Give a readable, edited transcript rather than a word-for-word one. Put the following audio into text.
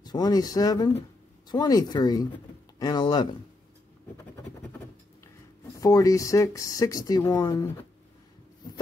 27, 23, and 11. 46, 61,